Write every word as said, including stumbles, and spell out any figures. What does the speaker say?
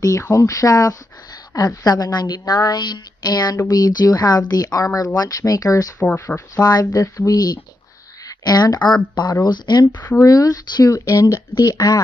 The Home Chef at seven ninety-nine, and we do have the Armour Lunchmakers four for five this week, and our bottles and Brews to end the ad.